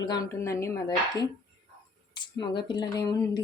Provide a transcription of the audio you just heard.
ఉంటుందండి మదర్కి. మగపిల్లలు ఏముంది.